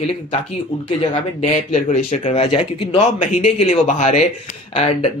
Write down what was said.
लिए, ताकि उनके जगह में नए प्लेयर को रजिस्टर करवाया जाए, क्योंकि 9 महीने के लिए वो बाहर है। एंड।